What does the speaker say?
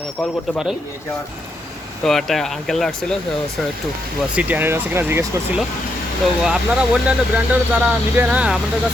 Call করতে পারেন। তো একটা আঙ্কেল আসছিল, তো সে একটু সিটি 100 আছে কিনা জিজ্ঞেস করছিল। তো আপনারা অন্যান্য ব্র্যান্ডের যারা নেবেন, হ্যাঁ, আমাদের কাছে।